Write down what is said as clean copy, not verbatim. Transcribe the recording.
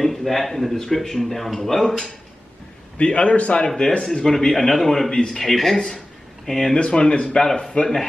Link to that in the description down below. The other side of this is going to be another one of these cables, and this one is about 1.5